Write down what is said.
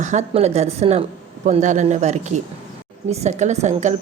మహాత్ముల దర్శనం పొందాలన్న వారికి మీ సకల సంకల్ప.